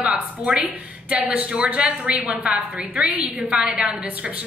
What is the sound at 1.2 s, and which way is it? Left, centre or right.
A woman's voice, right.